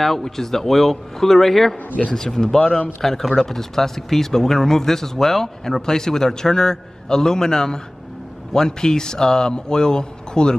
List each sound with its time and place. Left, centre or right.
0.0 s speech: centre